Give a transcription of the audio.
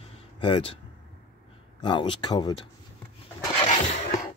Head. That was covered.